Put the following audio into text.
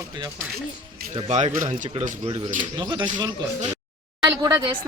బావి కూడా హంచి ఇక్కడ గోడి. కూడా చేసిన.